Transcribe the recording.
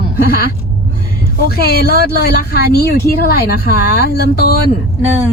โอเค เลิศเลยราคานี้อยู่ที่เท่าไหร่นะคะ เริ่มต้น